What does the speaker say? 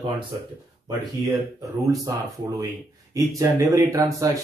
Concept. But here rules are following. Each and every transaction.